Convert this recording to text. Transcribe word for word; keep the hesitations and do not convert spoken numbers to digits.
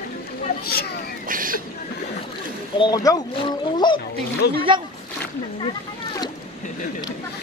Oh, daw, ulo, tingin.